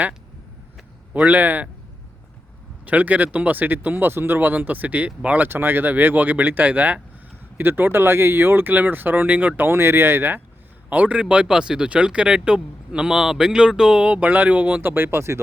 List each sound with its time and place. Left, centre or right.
1.1 s speech: right
2.8 s speech: right
5.5 s speech: right
7.6 s speech: right
9.6 s speech: right
10.8 s speech: right